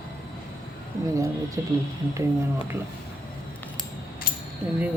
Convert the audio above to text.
ఇది కనిపించట్లేదు, ప్రింట్ ఏం కనబడట్లే. ఇది.